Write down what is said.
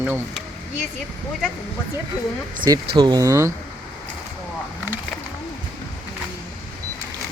นุ่ม 20อุ้ยจะถุงกว่า10ถุง 10ถุง สอง